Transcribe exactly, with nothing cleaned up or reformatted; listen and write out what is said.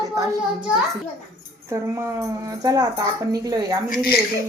तर मग चला आता आपण निघलोय, आम्ही निघलोय.